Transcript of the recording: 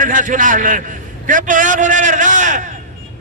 Nacional, que podamos de verdad.